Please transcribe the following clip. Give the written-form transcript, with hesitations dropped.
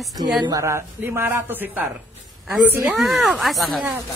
Dian. 500 hektar. Ah, siap, ah, siap.